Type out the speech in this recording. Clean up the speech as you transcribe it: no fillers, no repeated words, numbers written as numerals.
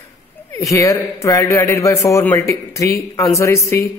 Here 12 divided by 4 multi 3, answer is 3.